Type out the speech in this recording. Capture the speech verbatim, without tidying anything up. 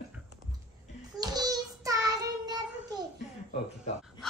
Please, Dad, I never gave you. Okay, come.